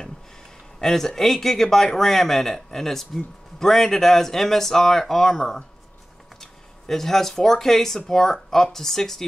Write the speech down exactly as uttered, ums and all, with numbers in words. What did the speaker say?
And it's an eight gigabyte RAM in it, and it's branded as M S I Armor. It has four K support up to sixty.